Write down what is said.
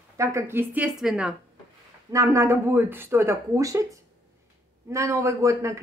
Так как, естественно, нам надо будет что-то кушать на Новый год.